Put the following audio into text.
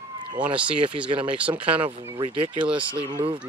I want to see if he's going to make some kind of ridiculously move.